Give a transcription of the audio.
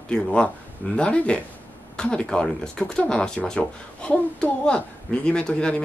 っていうのは慣れでかなり変わるんです。極端な話しましょう。本当は右目と左目。